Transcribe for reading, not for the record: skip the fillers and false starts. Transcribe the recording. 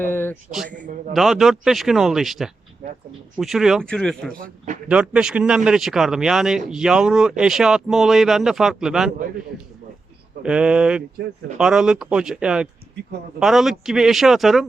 Daha 4-5 gün oldu işte. Uçuruyorum. Uçuruyorsunuz. 4-5 günden beri çıkardım. Yani yavru eşe atma olayı bende farklı. Ben Aralık gibi eşe atarım.